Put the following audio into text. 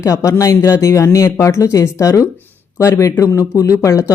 అపర్ణ ఇందిరాదేవి అన్ని ఏర్పాట్లు చేస్తారు. వారి బెడ్రూమ్ను పూలు పళ్లతో.